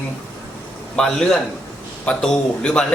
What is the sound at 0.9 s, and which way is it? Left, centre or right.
Speech, centre.